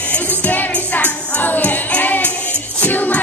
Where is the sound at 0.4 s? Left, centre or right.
Left.